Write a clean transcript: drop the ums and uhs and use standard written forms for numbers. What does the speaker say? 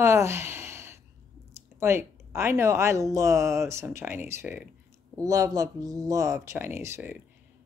Like, I know I love some Chinese food. Love, love, love Chinese food.